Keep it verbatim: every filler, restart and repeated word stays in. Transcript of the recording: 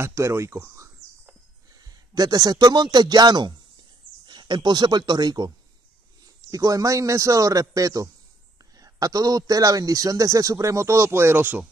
Acto heroico. Desde el sector Montellano, en Ponce, Puerto Rico, y con el más inmenso de los respetos, a todos ustedes la bendición de ser Supremo Todopoderoso.